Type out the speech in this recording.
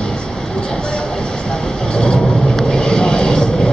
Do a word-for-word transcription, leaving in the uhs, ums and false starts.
Yes.